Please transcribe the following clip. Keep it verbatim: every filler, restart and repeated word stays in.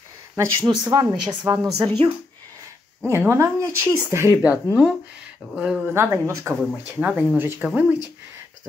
Начну с ванны. Сейчас ванну залью. Не, ну она у меня чистая, ребят. Ну, надо немножко вымыть. Надо немножечко вымыть.